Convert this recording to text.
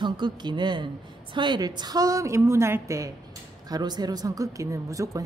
선긋기는 서예를 처음 입문할 때 가로 세로 선긋기는 무조건.